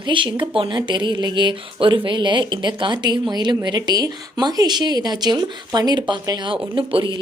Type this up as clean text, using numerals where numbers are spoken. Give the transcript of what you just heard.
மகேஷ் எங்கே போனால் தெரியலையே. ஒருவேளை இந்த கார்த்தியும் மயிலும் மிரட்டி மகேஷே ஏதாச்சும் பண்ணியிருப்பாங்களா? ஒன்றும் புரியல.